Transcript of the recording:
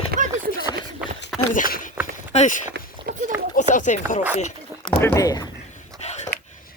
Іди сюди, іди сюди. Знаєш, оце він хороший. Прибіє.